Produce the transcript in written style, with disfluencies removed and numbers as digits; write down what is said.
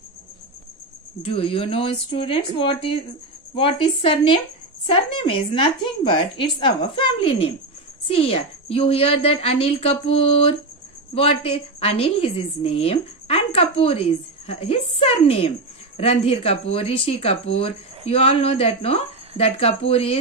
Do you know, students, what is surname? Surname is nothing but it's our family name. See here, you hear that Anil Kapoor. What is Anil is his name and Kapoor is his surname. Randhir Kapoor, Rishi Kapoor. You all know that, no? That Kapoor is